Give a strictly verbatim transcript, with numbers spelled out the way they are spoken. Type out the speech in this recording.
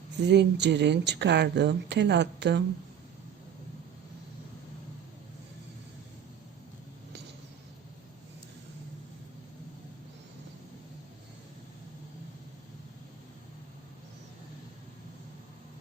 Zincirin çıkardım, tel attım.